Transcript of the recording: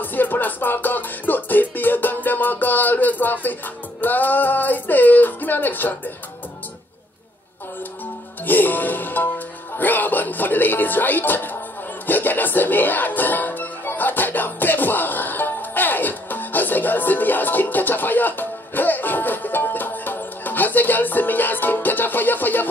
Sail pon a small cock. Dirty pagan dem a go always want fi like this. Give me a next track there. Yeah. Raban for the ladies, right? You gotta see me hot. Hotter than pepper. Hey, as a girl see me, her skin catch a fire. Hey. As a girl see me, her skin catch a fire, fire.